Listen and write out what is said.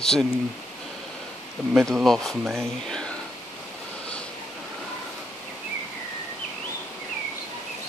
It's in the middle of May.